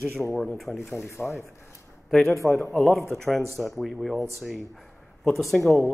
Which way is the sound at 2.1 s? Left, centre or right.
Centre.